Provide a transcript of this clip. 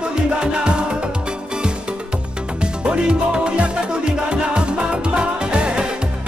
Tolingana, bolingo yaka tolingana mama eh.